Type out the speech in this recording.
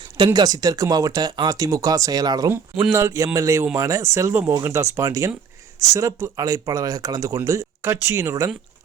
தென்காசி தெற்கு மாவட்ட அதிமுக செயலாளரும் முன்னாள் எம்எல்ஏவுமான செல்வ மோகன்தாஸ் பாண்டியன் சிறப்பு அழைப்பாளராக கலந்து கொண்டு கட்சியினருடன்